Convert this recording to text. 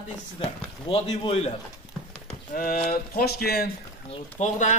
Ichida vodiy bo'ylab Toshkent, tog'dan.